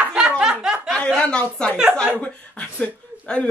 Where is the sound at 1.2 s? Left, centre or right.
Centre.